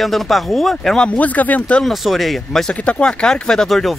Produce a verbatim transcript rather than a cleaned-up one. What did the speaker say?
Andando pra rua, era uma música ventando na sua orelha. Mas isso aqui tá com a cara que vai dar dor de ouvido.